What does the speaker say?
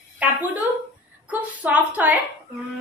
কাপোৰটো খুব ছফ্ট হয়।